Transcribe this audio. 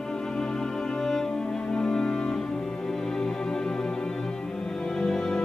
(no speech)